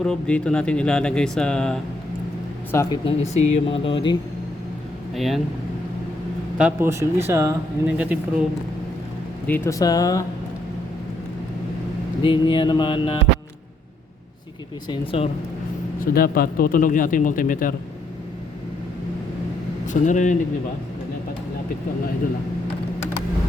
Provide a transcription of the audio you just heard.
Probe dito natin ilalagay sa socket ng ECU, mga lodi. Ayan. Tapos yung isa, yung negative probe, dito sa linya naman ng CKP sensor. So dapat tutunog yung ating multimeter. So naririnig niyo ba? Dapat ilapit ko, mga idol, ah.